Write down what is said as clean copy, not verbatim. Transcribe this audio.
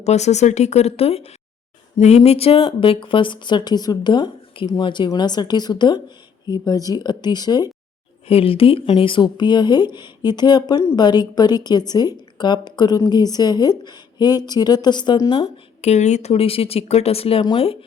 उपवासासाठी करतोय. नेहमीच्या ब्रेकफास्टसाठी सुद्धा किंवा जेवणासाठी सुद्धा ही भाजी अतिशय हेल्दी आणि सोपी आहे. इथे आपण बारीक बारीक याचे काप करून घ्यायचे आहेत. हे चिरत असताना केळी थोडीशी चिकट असल्यामुळे.